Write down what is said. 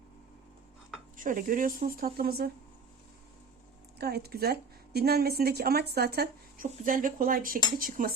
Şöyle görüyorsunuz tatlımızı. Gayet güzel. Dinlenmesindeki amaç zaten çok güzel ve kolay bir şekilde çıkması.